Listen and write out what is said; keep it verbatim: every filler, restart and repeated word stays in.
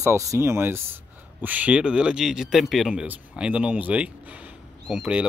Salsinha, mas o cheiro dele é de, de tempero mesmo. Ainda não usei. Comprei ele.